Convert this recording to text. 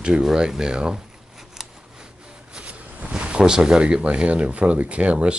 Do right now. Of course, I got to get my hand in front of the camera.